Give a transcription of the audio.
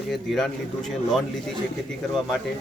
છે, ધિરાણ લીધું છે, લોન લીધી છે ખેતી કરવા માટે.